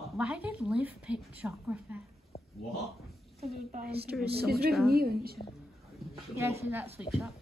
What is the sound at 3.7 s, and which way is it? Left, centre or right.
A woman's voice, right.